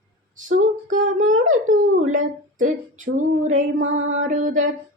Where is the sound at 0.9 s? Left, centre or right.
Right.